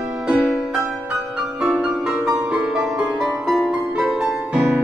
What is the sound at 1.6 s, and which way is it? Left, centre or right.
Music, centre.